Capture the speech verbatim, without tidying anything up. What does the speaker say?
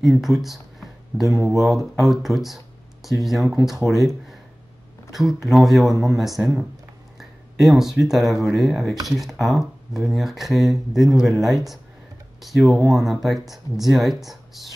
Input de mon world output qui vient contrôler tout l'environnement de ma scène. Et ensuite, à la volée, avec Shift A, venir créer des nouvelles lights qui auront un impact direct.